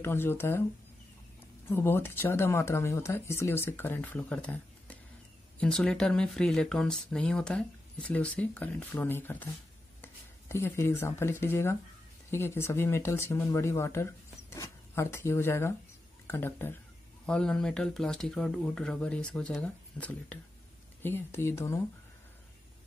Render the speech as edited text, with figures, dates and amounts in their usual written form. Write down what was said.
जो होता है वो बहुत ही ज़्यादा मात्रा में होता है, इसलिए उसे करंट फ्लो करता है। इंसुलेटर में फ्री इलेक्ट्रॉन्स नहीं होता है, इसलिए उसे करंट फ्लो नहीं करता है। ठीक है, फिर एग्जाम्पल लिख लीजिएगा। ठीक है, कि सभी metals, human body, water, earth, ये हो जाएगा conductor. All non metal, plastic rod, wood, rubber, ये सब हो जाएगा इंसुलेटर। ठीक है, तो ये दोनों।